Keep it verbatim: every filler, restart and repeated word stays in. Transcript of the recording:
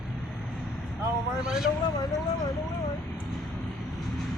เอาไหมไหมลงแล้วไหมลงแล้วไหมลงแล้วไหม